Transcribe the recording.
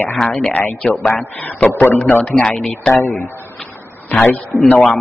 ហើយអ្នកឯងចូលបានប្រពន្ធក្នុងថ្ងៃនេះទៅ ហើយនាំ។